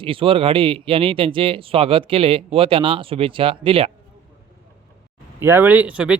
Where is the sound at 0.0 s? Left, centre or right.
Right.